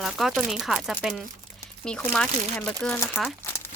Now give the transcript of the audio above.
แล้วก็ตัวนี้ค่ะจะเป็น มีคุมะถือแฮมเบอร์เกอร์นะคะ